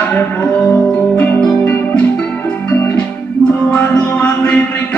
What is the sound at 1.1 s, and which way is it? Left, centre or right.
Music, centre.